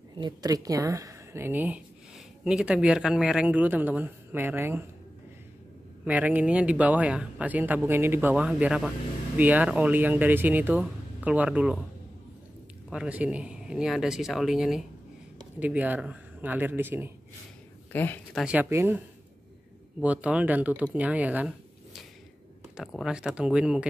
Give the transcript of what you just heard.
Ini triknya. Nah, ini kita biarkan mereng dulu teman-teman. Mereng ininya di bawah ya. Pastiin tabung ini di bawah biar apa? Biar oli yang dari sini tuh keluar dulu. Keluar ke sini. Ini ada sisa olinya nih. Jadi biar ngalir di sini. Oke, kita siapin botol dan tutupnya ya kan. Kita kuras, kita tungguin mungkin.